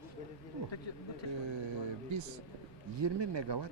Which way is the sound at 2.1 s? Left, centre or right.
Right.